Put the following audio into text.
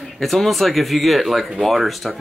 It's almost like if you get like water stuck